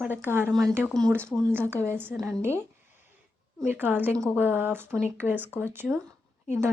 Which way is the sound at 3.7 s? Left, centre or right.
Right.